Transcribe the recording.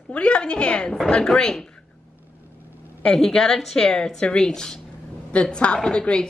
What do you have in your hands? A grape. And he got a chair to reach the top of the grape.